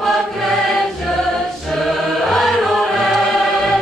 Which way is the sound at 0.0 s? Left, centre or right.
Centre.